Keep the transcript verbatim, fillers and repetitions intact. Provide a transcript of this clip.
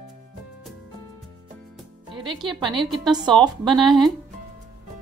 ये देखिए पनीर कितना सॉफ्ट बना है।